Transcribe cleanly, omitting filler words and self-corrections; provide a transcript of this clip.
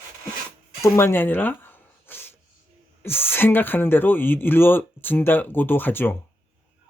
뿐만이 아니라 생각하는 대로 이루어진다고도 하죠.